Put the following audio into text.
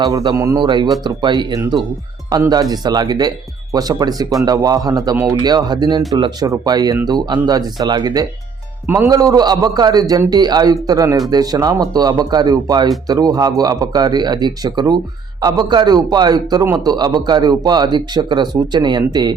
350 ರೂಪಾಯಿ ಎಂದು ಅಂದಾಜಿಸಲಾಗಿದೆ. ವಶಪಡಿಸಿಕೊಂಡ ವಾಹನದ ಮೌಲ್ಯ 18 ಲಕ್ಷ ರೂಪಾಯಿ ಎಂದು ಅಂದಾಜಿಸಲಾಗಿದೆ. ಮಂಗಳೂರು ಅಬಕಾರಿ ಜಂಟಿ ಆಯುಕ್ತರ ನಿರ್ದೇಶನ ಮತ್ತು ಅಬಕಾರಿ ಉಪ ಆಯುಕ್ತರು ಹಾಗೂ ಅಬಕಾರಿ ಅಧೀಕ್ಷಕರು, ಅಬಕಾರಿ ಉಪ ಆಯುಕ್ತರು ಮತ್ತು ಅಬಕಾರಿ ಉಪ ಅಧೀಕ್ಷಕರ ಸೂಚನೆಯಂತೆ.